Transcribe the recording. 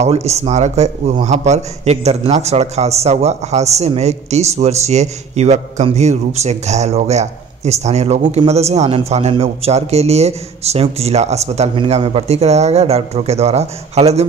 राहुल स्मारक है, वहां पर एक दर्दनाक सड़क हादसा हुआ। हादसे में एक 30 वर्षीय युवक गंभीर रूप से घायल हो गया। स्थानीय लोगों की मदद से आनन फानन में उपचार के लिए संयुक्त जिला अस्पताल भिनगा में भर्ती कराया गया। डॉक्टरों के द्वारा हालत।